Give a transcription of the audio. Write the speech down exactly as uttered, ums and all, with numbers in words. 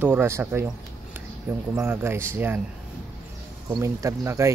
Tura sa kayo. Yung mga guys, yan. Kumintab na guys.